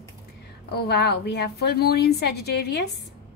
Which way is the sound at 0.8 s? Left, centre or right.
Left.